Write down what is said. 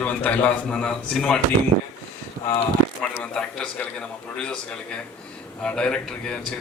ಎಲ್ಲ ನನ್ನ ಸಿನಿಮಾ ಟೀಮ್ಗೆ, ಆ್ಯಕ್ಟ್ ಮಾಡಿರುವಂಥ ಆ್ಯಕ್ಟರ್ಸ್ಗಳಿಗೆ, ನಮ್ಮ ಪ್ರೊಡ್ಯೂಸರ್ಸ್ಗಳಿಗೆ, ಡೈರೆಕ್ಟರ್ಗೆ.